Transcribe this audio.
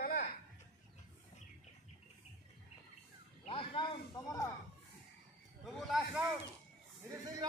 ହେଲା। Last round ତମର ସବୁ, last round, finishing.